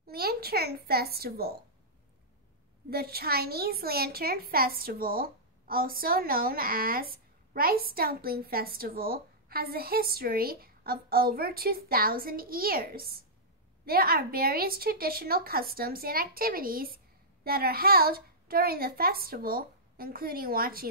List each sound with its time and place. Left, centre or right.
0.0 s a child's voice: right
2.9 s a woman's voice: right